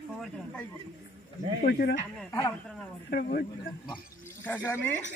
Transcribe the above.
கை கொடு. போச்சுடா. சாமி.